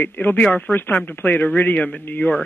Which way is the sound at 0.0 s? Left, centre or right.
Left.